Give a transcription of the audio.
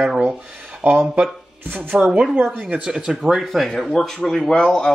General. But for woodworking, it's a great thing. It works really well.